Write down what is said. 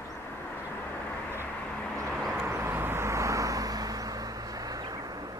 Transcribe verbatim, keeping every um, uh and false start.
(no speech)